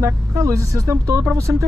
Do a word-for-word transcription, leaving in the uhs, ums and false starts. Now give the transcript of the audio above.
Andar com a luz acesa o tempo todo para você não ter